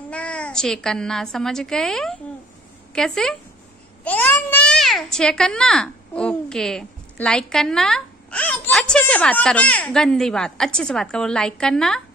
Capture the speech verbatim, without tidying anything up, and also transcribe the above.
छे करना, समझ गए? कैसे छे करना? ओके, लाइक करना, अच्छे से बात करो, गंदी बात, अच्छे से बात करो, लाइक करना।